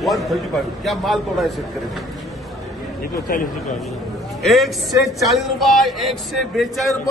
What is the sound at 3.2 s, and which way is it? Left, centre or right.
Speech, left.